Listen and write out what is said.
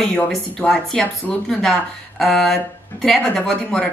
I ove situacije, apsolutno da treba da vodimo